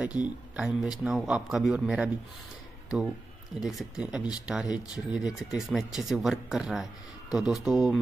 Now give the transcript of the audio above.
कि time waste ना हो आपका भी और मेरा भी। तो ये देख सकते हैं अभी स्टार है 0, ये देख सकते हैं इसमें अच्छे से वर्क कर रहा है। तो दोस्तों।